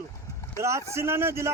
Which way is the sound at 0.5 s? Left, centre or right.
Centre.